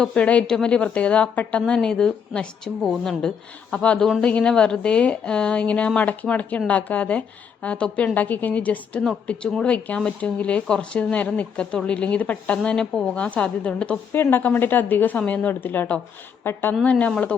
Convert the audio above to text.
തൊപ്പിയുടെ ഏറ്റവും വലിയ പ്രത്യേകത പെട്ടെന്ന് തന്നെ ഇത് നശിച്ചും പോകുന്നുണ്ട്. അപ്പോൾ അതുകൊണ്ട് ഇങ്ങനെ വെറുതെ ഇങ്ങനെ മടക്കി മടക്കി ഉണ്ടാക്കാതെ തൊപ്പി ഉണ്ടാക്കി കഴിഞ്ഞ് ജസ്റ്റ് നൊട്ടിച്ചും കൂടി വെക്കാൻ പറ്റുമെങ്കിലേ കുറച്ച് നേരം നിൽക്കത്തുള്ളൂ. ഇല്ലെങ്കിൽ ഇത് പെട്ടെന്ന് തന്നെ പോകാൻ സാധ്യതയുണ്ട്. തൊപ്പി ഉണ്ടാക്കാൻ വേണ്ടിയിട്ട് അധിക സമയമൊന്നും എടുത്തില്ല കേട്ടോ. പെട്ടെന്ന് തന്നെ നമ്മൾ.